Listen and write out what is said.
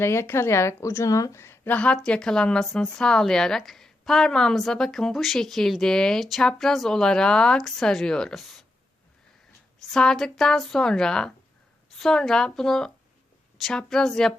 Yakalayarak ucunun rahat yakalanmasını sağlayarak parmağımıza bakın bu şekilde çapraz olarak sarıyoruz. Sardıktan sonra bunu çapraz.